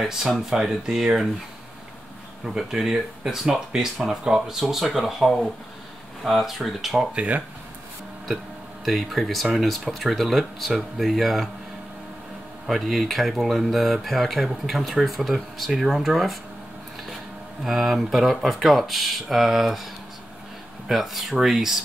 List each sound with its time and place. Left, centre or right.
0.0 s speech: centre
2.4 s speech: centre
7.2 s speech: right
8.8 s speech: centre
12.6 s speech: centre
17.6 s speech: centre
20.9 s speech: centre